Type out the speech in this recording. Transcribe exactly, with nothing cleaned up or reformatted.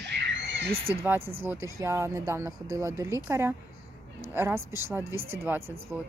двісті двадцять злотих. Я недавно ходила до лікаря. Раз пішла, двісті двадцять злотих.